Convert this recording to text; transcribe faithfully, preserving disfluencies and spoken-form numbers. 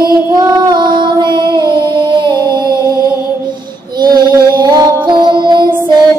निगाहें, ये अक़्ल से।